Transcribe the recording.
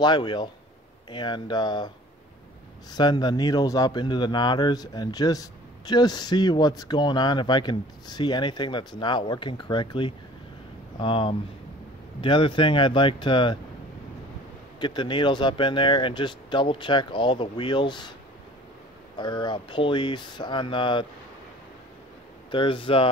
Flywheel and send the needles up into the knotters and just see what's going on, if I can see anything that's not working correctly. The other thing, I'd like to get the needles up in there and just double check all the wheels or pulleys on the, there's